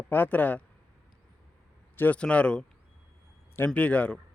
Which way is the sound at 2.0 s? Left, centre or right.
Centre.